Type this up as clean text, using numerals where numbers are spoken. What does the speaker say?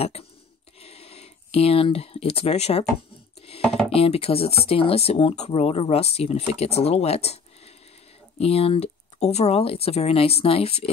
And it's very sharp. And because it's stainless, it won't corrode or rust, even if it gets a little wet. And overall, it's a very nice knife.